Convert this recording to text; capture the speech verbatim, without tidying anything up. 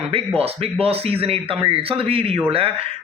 Bigg Boss Bigg Boss season eight Tamil. So அந்த வீடியோவில்.